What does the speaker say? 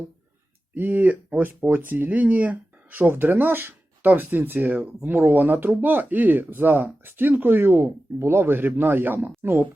І ось по цій лінії йшов дренаж, там в стінці вмурована труба, і за стінкою була вигрібна яма. Ну,